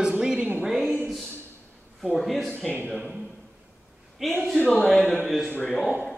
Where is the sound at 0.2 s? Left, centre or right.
Centre.